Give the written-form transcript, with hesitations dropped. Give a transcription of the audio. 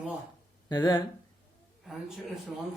Neden? Ben çünkü Müslüman.